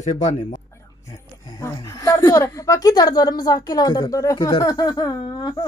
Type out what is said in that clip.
से बहाने। दर्द हो रहा है, बाकी दर्द हो रहा है, मजाक के अलावा दर्द हो रहा है। किधर?